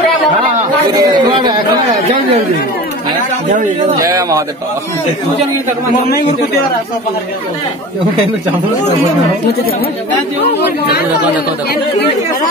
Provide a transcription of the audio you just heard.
ଜୟ ମହାଦେବ। ଦେଖ, ଦେଖ, ଦେଖ।